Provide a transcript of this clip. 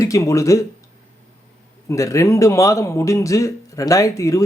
இருக்கும் பொழுது இந்த 2 மாதம் முடிஞ்சு 2020.